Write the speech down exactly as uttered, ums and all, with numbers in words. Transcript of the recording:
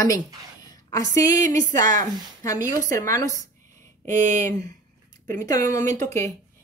Amén. Así, mis uh, amigos, hermanos, eh, permítame un momento que